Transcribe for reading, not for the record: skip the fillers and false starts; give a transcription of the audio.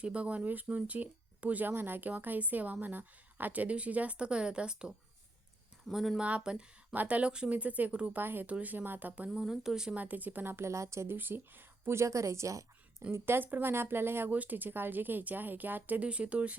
भगवान विष्णूंची पूजा म्हणा किंवा काही सेवा म्हणा आजच्या दिवशी जास्त करत असतो. म्हणून मग आपण माता लक्ष्मीचंच एक रूप आहे तुळशी माता पण, म्हणून तुळशी मातेची पण आपल्याला आजच्या दिवशी पूजा करायची आहे. आणि त्याचप्रमाणे आपल्याला ह्या गोष्टीची काळजी घ्यायची आहे की आजच्या दिवशी तुळशी.